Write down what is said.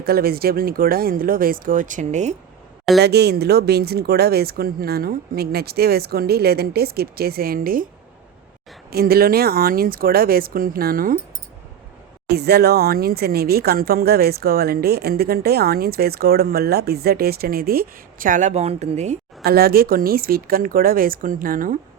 రకాల వెజిటేబుల్ని కూడా ఇందులో వేసుకోవచ్చండి. అలాగే ఇందులో బీన్స్ని కూడా వేసుకుంటున్నాను. మీకు నచ్చితే వేసుకోండి, లేదంటే స్కిప్ చేసేయండి. ఇందులోనే ఆనియన్స్ కూడా వేసుకుంటున్నాను. పిజ్జాలో ఆనియన్స్ అనేవి కన్ఫర్మ్గా వేసుకోవాలండి, ఎందుకంటే ఆనియన్స్ వేసుకోవడం వల్ల పిజ్జా టేస్ట్ అనేది చాలా బాగుంటుంది. అలాగే కొన్ని స్వీట్ కార్న్ కూడా వేసుకుంటున్నాను.